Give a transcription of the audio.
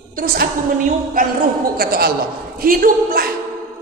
Terus aku meniupkan ruhku, kata Allah. Hiduplah.